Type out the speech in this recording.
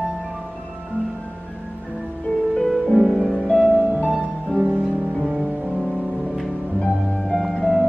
(no speech)